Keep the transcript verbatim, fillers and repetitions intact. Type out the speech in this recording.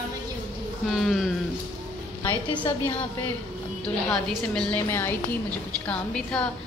हम्म आए थे सब यहाँ पे। अब्दुल हादी से मिलने में आई थी, मुझे कुछ काम भी था।